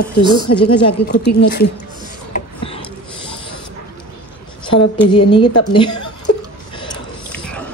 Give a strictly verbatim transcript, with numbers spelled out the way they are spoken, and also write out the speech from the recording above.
तुझो खजे खजा के खुपिक नत्ते सरप केजी अनी के तपने।